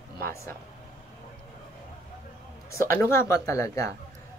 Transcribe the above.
muscle. So ano nga ba talaga?